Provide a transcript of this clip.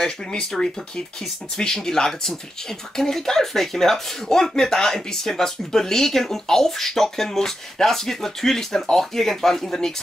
Beispiel Mystery-Paketkisten zwischengelagert sind, weil ich einfach keine Regalfläche mehr habe und mir da ein bisschen was überlegen und aufstocken muss. Das wird natürlich dann auch irgendwann in der nächsten